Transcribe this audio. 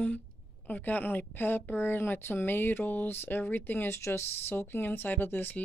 I've got my peppers, my tomatoes, everything is just soaking inside of this.